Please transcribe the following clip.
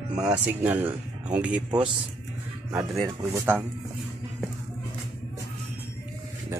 Mga signal akong gihipos na diri na akong ibutang.